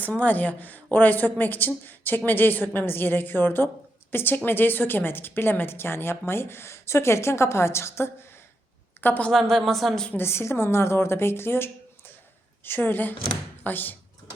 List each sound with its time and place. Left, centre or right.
0.0 s a woman's voice: centre
9.3 s speech: centre
10.1 s speech: left